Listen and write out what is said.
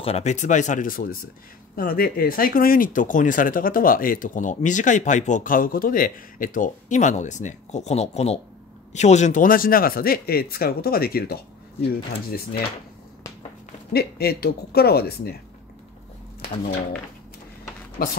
から別売されるそうです。なので、サイクロンユニットを購入された方は、この短いパイプを買うことで、今のですね、この標準と同じ長さで、使うことができるという感じですね。で、ここからはですね、まあ、